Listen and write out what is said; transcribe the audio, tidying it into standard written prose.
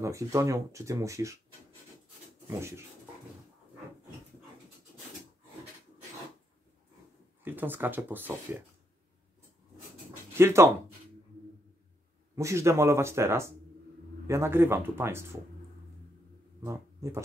No, Hiltoniu, czy ty musisz? Musisz. Hilton skacze po sofie. Hilton! Musisz demolować teraz? Ja nagrywam tu państwu. No, nie patrz.